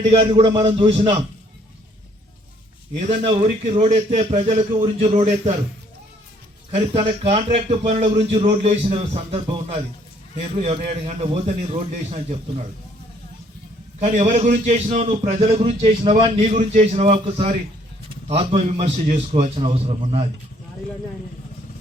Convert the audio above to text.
గారిని కూడా మనం చూసినాం. ఏదన్నా ఊరికి రోడ్ ఎత్తే ప్రజలకు గురించి రోడ్ ఎత్తారు, కానీ తన కాంట్రాక్ట్ పనుల గురించి రోడ్లు వేసిన సందర్భం ఉన్నది. నేను ఎవరైనా గంట పోతే నేను రోడ్లు వేసిన అని చెప్తున్నాడు. కానీ ఎవరి గురించి చేసినావు నువ్వు? ప్రజల గురించి చేసినావా, నీ గురించి చేసినావా? ఒక్కసారి ఆత్మవిమర్శ చేసుకోవాల్సిన అవసరం ఉన్నది.